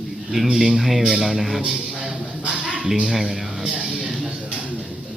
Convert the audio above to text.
ลิงก์ให้ไว้แล้วนะครับ ลิงก์ให้ไว้แล้วครับ